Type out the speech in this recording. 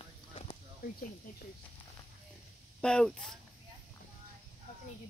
Are you taking pictures? Boats. How can you do?